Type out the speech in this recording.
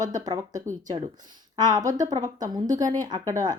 అబద్ధ ప్రవక్తకు ఇచ్చాడు. ఆ అబద్ధ ప్రవక్త ముందుగానే అక్కడ.